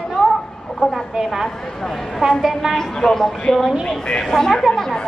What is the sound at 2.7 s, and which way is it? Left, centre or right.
A woman's voice, centre.